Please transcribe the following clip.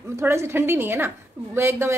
थोड़ा सी ठंडी नहीं है ना, वो एकदम।